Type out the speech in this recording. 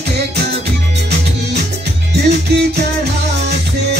के कभी दिल की तरह से।